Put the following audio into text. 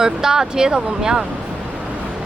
넓다, 뒤에서 보면.